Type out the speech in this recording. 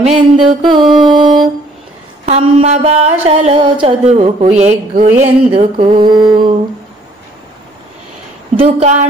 ఎందుకు? అమ్మ భాషలో చదువుకు ఎగ్గు ఎందుకు? దుకాణం.